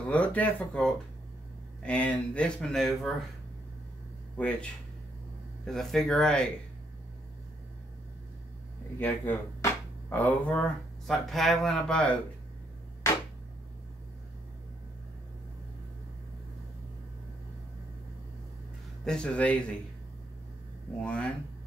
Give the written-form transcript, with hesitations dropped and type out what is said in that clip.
A little difficult, and this maneuver, which is a figure eight, you got to go over. It's like paddling a boat. This is easy. 1,